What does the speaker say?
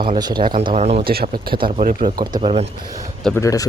তাহলে সেটা একান্ত আমার অনুমতি সাপেক্ষে তারপরে প্রয়োগ করতে পারবেন। তো ভিডিওটা।